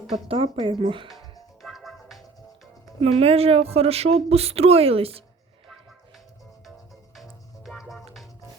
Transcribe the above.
Потапаємо. Но ми же хорошо обустроились.